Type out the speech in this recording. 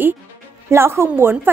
Lão không muốn phải.